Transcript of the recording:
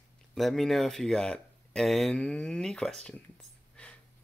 Let me know if you got any questions.